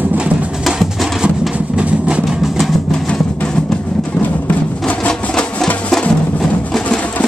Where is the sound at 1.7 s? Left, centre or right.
Centre.